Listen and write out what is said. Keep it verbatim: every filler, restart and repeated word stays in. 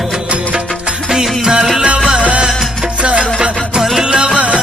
நீ நல்லவர், சர்வ வல்லவர்.